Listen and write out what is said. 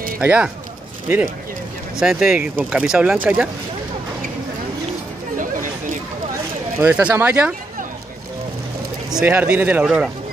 Allá, mire, esa gente con camisa blanca allá. ¿Dónde está esa malla? Ese Jardines de la Aurora.